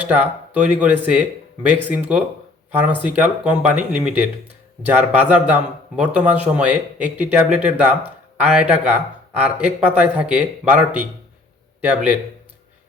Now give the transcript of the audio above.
তৈরি করেছে Beximco pharmaceutical company limited, যার বাজার দাম বর্তমান সময়ে একটি ট্যাবলেটের দাম 2.5 টাকা, আর এক পাতায় থাকে 12টি ট্যাবলেট।